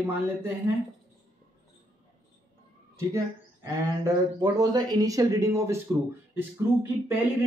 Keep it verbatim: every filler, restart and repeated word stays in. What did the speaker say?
मान लेते हैं, ठीक है। And what was the initial reading of screw? Screw की पहली।